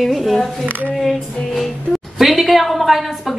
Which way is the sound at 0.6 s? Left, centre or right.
Right.